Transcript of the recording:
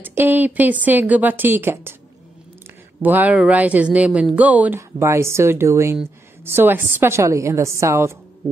APC guber ticket. Buhari write his name in gold by so doing, so especially in the South.